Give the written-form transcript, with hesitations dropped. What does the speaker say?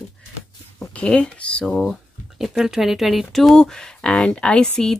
Okay, so April 2022, and I see